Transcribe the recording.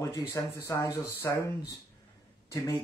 Synthesizers sounds to make